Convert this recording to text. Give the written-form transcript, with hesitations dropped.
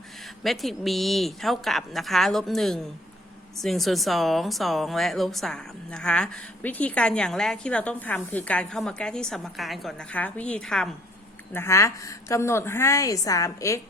เมทริกซ์ B เท่ากับนะคะลบ1 1ส่วน2 2 และลบ3นะคะ วิธีการอย่างแรกที่เราต้องทำคือการเข้ามาแก้ที่สมการก่อนนะคะ วิธีทำนะคะกำหนดให้ 3x